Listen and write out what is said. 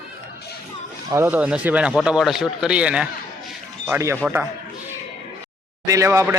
હાલો તો નસીબભાઈના ફોટા બોટા શૂટ કરીએ ને પાડીએ ફોટા. તે લેવા આપણે.